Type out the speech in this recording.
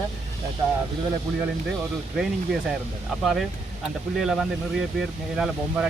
விடுதலை புலிகளின் ஒரு ட்ரைனிங் பேஸாக இருந்தது. அப்போ அந்த பிள்ளைகளை வந்து நிறைய பேர் மேலால் பொம்பர்.